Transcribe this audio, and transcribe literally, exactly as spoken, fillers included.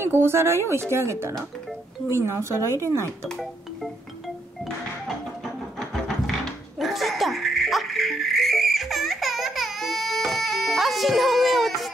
お皿用意してあげたら、ウインナーお皿入れないと。落ちた。あ、足の上落ちた。